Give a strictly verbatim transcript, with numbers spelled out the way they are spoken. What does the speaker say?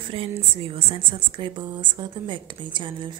Friends, viewers and subscribers, welcome back to my channel.